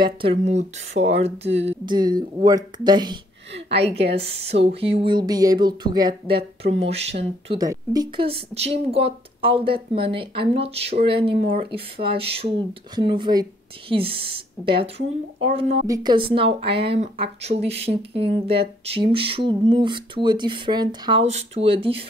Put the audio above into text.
Better mood for the work day, I guess, so he will be able to get that promotion today. Because Jim got all that money, I'm not sure anymore if I should renovate his bedroom or not, because now I am actually thinking that Jim should move to a different house, to a different